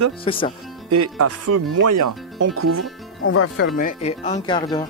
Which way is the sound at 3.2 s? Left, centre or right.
Left.